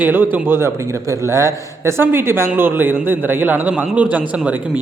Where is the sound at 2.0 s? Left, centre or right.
Right.